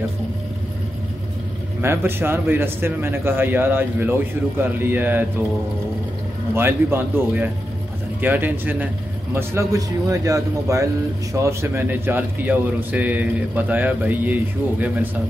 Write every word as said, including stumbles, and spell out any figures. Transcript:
Phone. मैं परेशान भाई, रास्ते में मैंने कहा यार आज व्लॉग शुरू कर लिया है तो मोबाइल भी बंद हो गया है, पता नहीं क्या टेंशन है। मसला कुछ यूँ है, जाके मोबाइल शॉप से मैंने चार्ज किया और उसे बताया भाई ये इशू हो गया मेरे साथ।